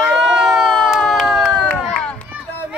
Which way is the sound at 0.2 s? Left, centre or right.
Centre.